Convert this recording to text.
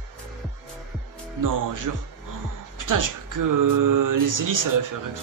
Non, jure. Oh, putain, j'ai cru que les hélices avaient fait.